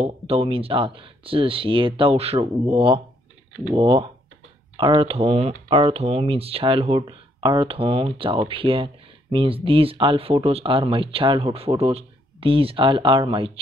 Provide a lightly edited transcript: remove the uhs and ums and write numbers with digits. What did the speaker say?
都 means all. 这些都是我。儿童 means childhood. 儿童照片 means these all photos are my childhood photos. These all are my